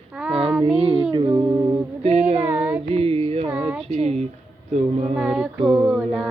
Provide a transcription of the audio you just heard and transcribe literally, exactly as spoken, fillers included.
আমি ডুবতে রাজি আছি তোমার খোলা।